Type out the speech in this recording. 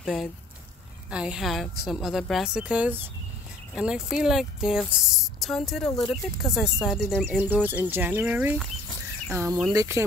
Bed, I have some other brassicas, and I feel like they've stunted a little bit because I started them indoors in January. When they came